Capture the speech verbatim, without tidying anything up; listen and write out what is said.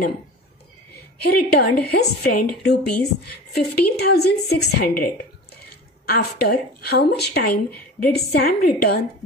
He returned his friend rupees fifteen thousand six hundred. After how much time did Sam return?